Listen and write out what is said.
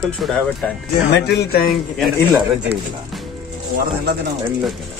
Should have a tank. Metal tank ಇಲ್ಲ, ರಜೆ ಇಲ್ಲ. ವಾರದ ಎಲ್ಲ ದಿನ. ಎಲ್ಲ ದಿನ.